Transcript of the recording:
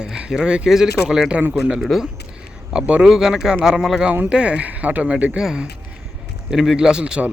20 కేజీలకి 1 litre అనుకోండి అల్లుడు. ఆ బరువు కనుక నార్మల్గా ఉంటే ఆటోమేటిక్గా 8 గ్లాసులు చాలు.